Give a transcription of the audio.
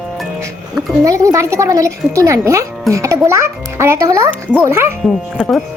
নাহলে তুমি বাড়িতে করবে, নাহলে কিনে আনবে। হ্যাঁ, একটা গোলাপ আর একটা হলো গোল। হ্যাঁ। তারপর?